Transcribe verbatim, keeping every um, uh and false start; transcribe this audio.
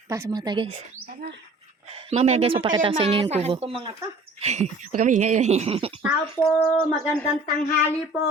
Pasok muna tayo, guys. Mamaya guys, papakita ko sa inyo yung kubo. Mga to. Huwag kami ingay. Tao po, magandang tanghali po.